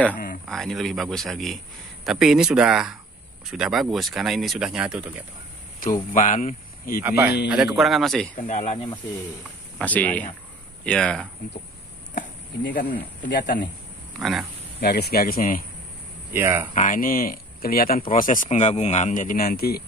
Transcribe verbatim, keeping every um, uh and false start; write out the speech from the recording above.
Hmm. Nah, ini lebih bagus lagi. Tapi ini sudah sudah bagus karena ini sudah nyatu tuh, lihat tuh. Cuman ini Apa? Ada kekurangan masih? Kendalanya masih Masih. Banyak. Ya. Untuk ini kan kelihatan nih. Mana? Garis-garis ini. Ya. Nah, ini kelihatan proses penggabungan. Jadi nanti.